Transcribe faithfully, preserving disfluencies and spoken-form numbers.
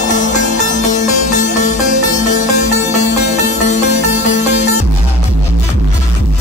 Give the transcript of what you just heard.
(no speech)